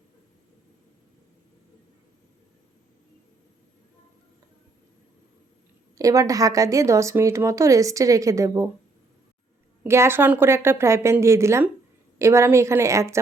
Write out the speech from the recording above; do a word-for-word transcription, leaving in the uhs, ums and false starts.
এবার ঢাকা দিয়ে দশ মিনিট মতো রেস্টে রেখে দেব। গ্যাস অন করে একটা ফ্রাই প্যান দিয়ে দিলাম। এবার আমি এখানে এক।